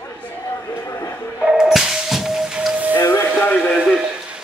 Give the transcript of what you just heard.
En weg zijn ze en het is.